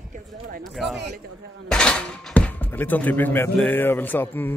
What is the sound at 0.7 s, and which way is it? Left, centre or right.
Speech, centre.